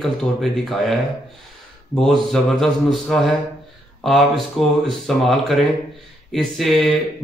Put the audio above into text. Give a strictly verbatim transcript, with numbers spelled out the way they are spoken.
तौर पे दिखाया है। बहुत ज़बरदस्त नुस्खा है, आप इसको इस्तेमाल करें, इससे।